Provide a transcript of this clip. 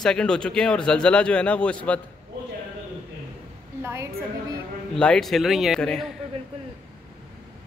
Second हो चुके हैं और ज़लज़ला जो है ना वो इस वक्त लाइट्स अभी भी लाइट्स हिल रही हैं। करें। ऊपर बिल्कुल।